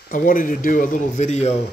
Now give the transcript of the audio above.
I wanted to do a little video.